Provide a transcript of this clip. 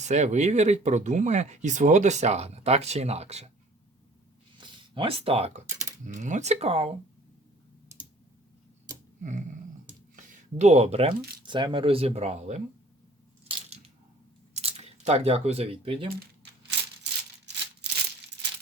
Все вивірить, продумає і свого досягне, так чи інакше. Ось так от. Ну, цікаво. Добре, це ми розібрали. Так, дякую за відповіді.